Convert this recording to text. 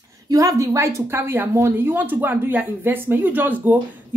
You have the right to carry your money. You want to go and do your investment, you just go.